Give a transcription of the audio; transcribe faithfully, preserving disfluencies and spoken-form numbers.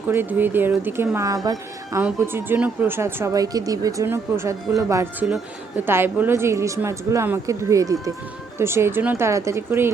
করে ধুয়ে দিই। আর ওদিকে মা আবার আমাপুচির জন্য প্রসাদ সবাইকে দিবে জন্য প্রসাদগুলো বাড়ছিল, তো তাই বললো যে ইলিশ মাছগুলো আমাকে ধুয়ে দিতে, তো সেই জন্য তাড়াতাড়ি করে।